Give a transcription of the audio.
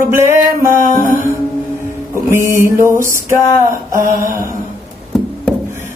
Problema, kumilos ka.